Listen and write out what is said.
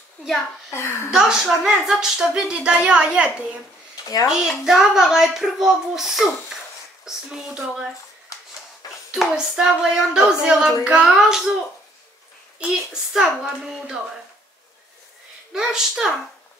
Ja. Došla meni zato što vidi da ja jedem. Ja? I davala je prvo ovu sup s nudole. Tu je stavila i onda uzela gazu i stavila nudole. Znaš šta?